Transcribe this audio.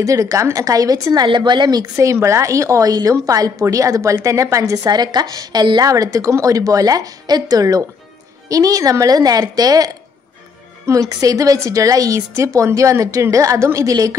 ചെയ്തെടുക്കാം. കൈവച്ച് നല്ലപോലെ മിക്സ് ചെയ്യുമ്പോൾ ഈ ഓയിലും പാൽപ്പൊടി അതുപോലെ തന്നെ പഞ്ചസാരൊക്കെ എല്ലായിടത്തേക്കും ഒരുപോലെ എത്തുള്ളൂ. ഇനി നമ്മൾ നേരത്തെ മിക്സ് ചെയ്ത് വെച്ചിട്ടുള്ള ഈസ്റ്റ് പൊന്തി വന്നിട്ടുണ്ട്. അതും ഇതിലേക്ക്